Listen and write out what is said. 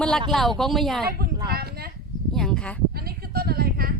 มันลักเหล่าของแม่ยาย ให้คุณถามนะ อหย่างคะ อันนี้คือต้นอะไรคะ